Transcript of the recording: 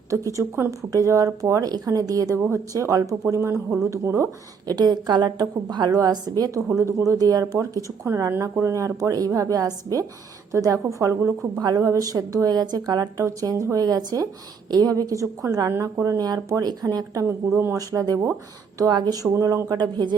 তো কিছুক্ষণ ফুটে যাওয়ার পর এখানে দিয়ে দেবো হচ্ছে অল্প পরিমাণ হলুদ গুঁড়ো, এটা কালারটা খুব ভালো আসবে। তো হলুদ গুঁড়ো দেওয়ার পর কিছুক্ষণ রান্না করে নেওয়ার পর এইভাবে আসবে। তো দেখো ফলগুলো খুব ভালোভাবে সেদ্ধ হয়ে গেছে, কালারটাও চেঞ্জ হয়ে গেছে। এইভাবে কিছুক্ষণ রান্না করে নেওয়ার পর এখানে একটা আমি গুঁড়ো মশলা দেব। তো আগে শুকনো লঙ্কাটা ভেজে।